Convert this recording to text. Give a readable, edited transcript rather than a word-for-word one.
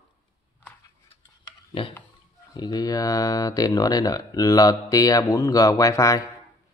Đây. Thì cái tên nó đây là LTE 4G Wi-Fi.